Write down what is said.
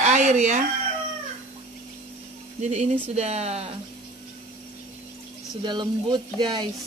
Air ya. Jadi ini sudah lembut, guys.